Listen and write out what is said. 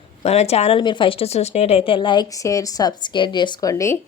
మన ఛానల్ మీరు ఫస్ట్ చూసినట్టయితే like, share, subscribe చేసుకోండి.